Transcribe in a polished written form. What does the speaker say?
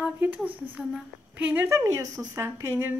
Afiyet olsun sana. Peynir de mi yiyorsun sen? Peynirini